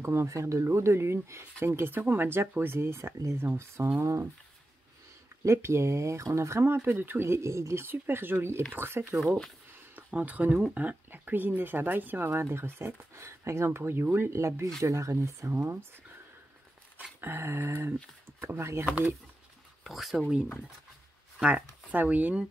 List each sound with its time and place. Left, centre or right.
0.0 s speech: right
5.4 s speech: right
7.8 s speech: right
9.9 s speech: right
12.3 s speech: right
14.3 s speech: right
17.2 s speech: right
19.9 s speech: centre
21.4 s speech: centre
21.8 s speech: right